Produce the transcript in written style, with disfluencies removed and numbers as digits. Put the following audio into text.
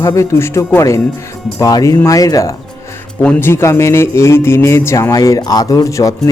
তুষ্ট করেন বাড়ির মায়েরা। পঞ্জিকা মেনে এই দিনে জামাইয়ের আদর যত্নে।